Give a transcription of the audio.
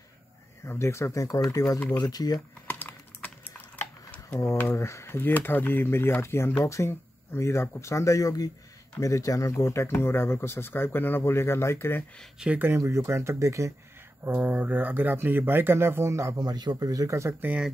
आप देख सकते हैं क्वालिटी वाइज भी बहुत अच्छी है। और ये था जी मेरी आज की अनबॉक्सिंग। उम्मीद आपको पसंद आई होगी। मेरे channel go tech new arrival को सब्सक्राइब करना ना भूलिएगा, लाइक करें, शेयर करें, वीडियो को एंड तक देखें। और अगर आपने ये बाय करना है फ़ोन, आप हमारी शॉप पे विज़िट कर सकते हैं।